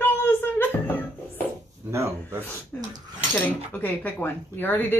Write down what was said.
No, that's... Kidding. Okay, pick one. We already did.